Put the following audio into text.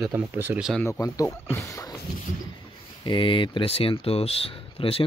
Estamos presurizando, ¿cuánto? 300.